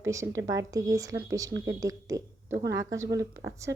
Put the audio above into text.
পেশেন্টের বাড়িতে গিয়েছিলাম পেশেন্টকে দেখতে। তখন আকাশ বলে, আচ্ছা।